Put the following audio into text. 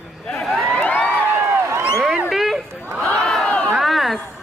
ఏంటి?